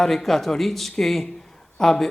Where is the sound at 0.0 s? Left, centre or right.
Centre.